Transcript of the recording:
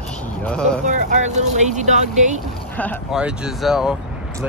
Yeah. For our little lazy dog date. All right, Giselle.